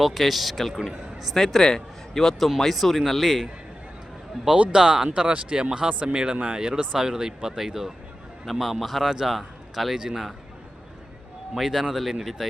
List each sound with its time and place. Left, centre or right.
0.0 s a man's voice: centre
1.5 s a man's voice: centre
4.5 s speech: right
5.0 s speech: right
7.0 s a man's voice: centre
11.5 s a man's voice: centre